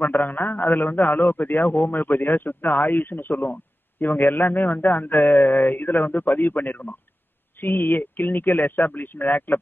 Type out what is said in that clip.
பண்றாங்கன்னா அதுல வந்து அலோபதியா, ஹோமியோபதியா, சுத்த ஆயுஷ்னு சொல்லுவோம். இவங்க எல்லாமே வந்து அந்த இதுல வந்து பதிவு பண்ணிருக்கணும். CEA clinical establishment ஆக்ட்ல.